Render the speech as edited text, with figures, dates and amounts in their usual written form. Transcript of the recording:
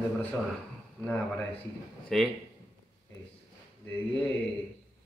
De persona, nada para decir. ¿Sí? Es de 10.